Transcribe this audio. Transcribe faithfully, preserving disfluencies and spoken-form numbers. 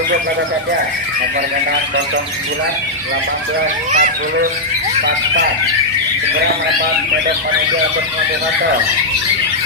Untuk saja nomor enam nol sembilan delapan belas empat puluh empat empat. Segera merapat pedok panitia untuk mengambil foto.